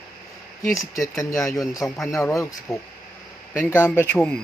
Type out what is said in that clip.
27 กันยายน 2566 เป็นการประชุม